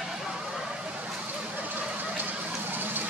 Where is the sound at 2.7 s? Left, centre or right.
Right.